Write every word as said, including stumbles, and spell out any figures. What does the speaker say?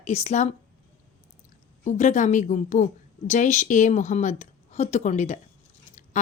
ಇಸ್ಲಾಂ ಉಗ್ರಗಾಮಿ ಗುಂಪು ಜೈಷ್ ಎ ಮೊಹಮ್ಮದ್ ಹೊತ್ತುಕೊಂಡಿದೆ.